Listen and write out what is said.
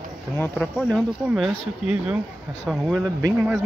Estão atrapalhando o comércio aqui, viu? Essa rua ela é bem mais